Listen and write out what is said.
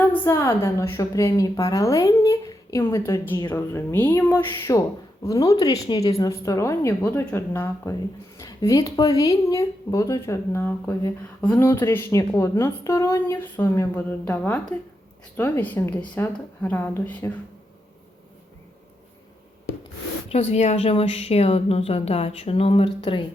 Нам задано, що прямі паралельні, і ми тоді розуміємо, що внутрішні різносторонні будуть однакові. Відповідні будуть однакові. Внутрішні односторонні в сумі будуть давати 180 градусів. Розв'яжемо ще одну задачу, номер 3.